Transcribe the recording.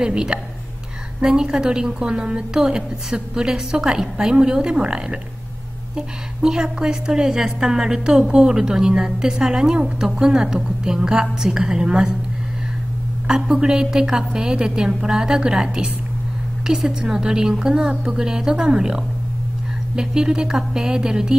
Bebida。何かドリンクを飲むと、エスプレッソが1杯無料でもらえる。で、200 estrellas 貯まると、ゴールドになって、さらにお得な特典が追加されます。Upgrade de café de temporada gratis。季節のドリンクのアップグレードが無料。Refill de café del.